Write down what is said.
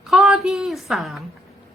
ข้อที่ 3